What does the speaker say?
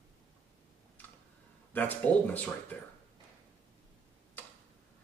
That's boldness right there.